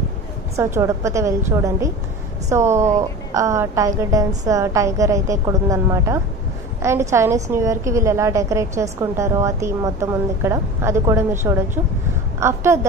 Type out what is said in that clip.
So చూడకపోతే వెళ్ళి చూడండి. So tiger dance, tiger అయితే ఇక్కడ ఉందన్నమాట. And Chinese new ఇయర్కి వీళ్ళు ఎలా డెకరేట్ చేసుకుంటారో ఆ థీమ్ మొత్తం ఉంది ఇక్కడ, అది కూడా మీరు చూడొచ్చు. ఆఫ్టర్.